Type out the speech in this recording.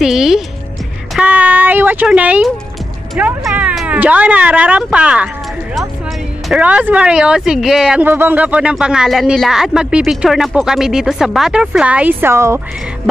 Hi, what's your name? Jonah! Jonah, Rarampa. Rosemary. Rosemary, oh sige, ang bubongga po ng pangalan nila at magpipicture na po kami dito sa butterfly. So,